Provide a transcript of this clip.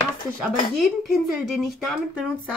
Fantastisch, aber jeden Pinsel, den ich damit benutze,